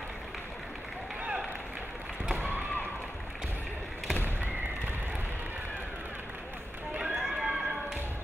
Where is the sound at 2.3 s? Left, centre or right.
Right.